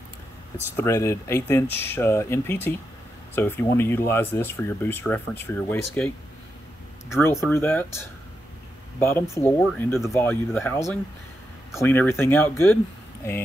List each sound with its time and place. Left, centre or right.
0.7 s speech: centre